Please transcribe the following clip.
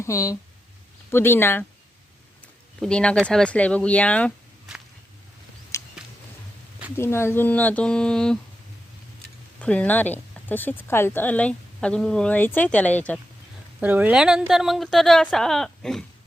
हे पुदिना, पुदिना कसा बसलाय बघूया. पुदिना अजून अजून फुलणार आहे. तशीच खालतं आलाय, अजून रोळायचं आहे त्याला याच्यात. रोळल्यानंतर मग तर असा.